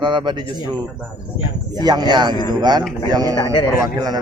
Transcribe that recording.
Abadi justru siangnya gitu kan, yang perwakilan.